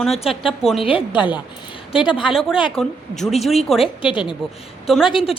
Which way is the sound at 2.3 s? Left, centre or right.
Centre.